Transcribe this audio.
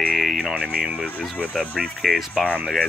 You know what I mean, is with a briefcase bomb. The guy's